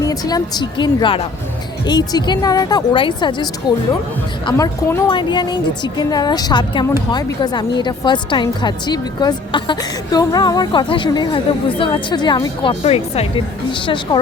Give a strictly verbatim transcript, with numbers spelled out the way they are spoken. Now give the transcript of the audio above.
নিয়েছিলাম চিকেন রাড়া। এই চিকেন রাড়াটা ওরাই সাজেস্ট করলো। আমার কোনো আইডিয়া নেই যে চিকেন রাড়ার স্বাদ কেমন হয়, because আমি এটা ফার্স্ট টাইম খাচ্ছি। Because তোমরা আমার কথা শুনে হয়তো বুঝতে পারছো যে আমি কত এক্সাইটেড, বিশ্বাস করো।